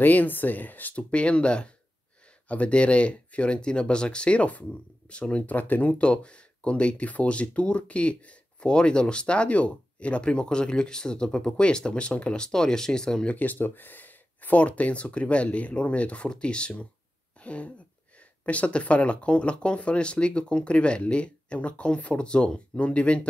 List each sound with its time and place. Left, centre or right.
0.0 s speech: left
0.9 s speech: left
5.3 s speech: left
12.4 s speech: centre
13.3 s speech: left
14.6 s speech: left
17.4 s a sound: left
18.4 s speech: left